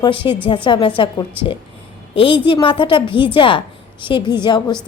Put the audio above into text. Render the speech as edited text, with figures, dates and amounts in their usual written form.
সে ঝেঁচা মেচা করছে। এই যে মাথাটা ভিজা, সে ভিজা অবস্থা।